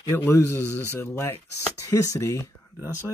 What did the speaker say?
It loses its elasticity. Did I say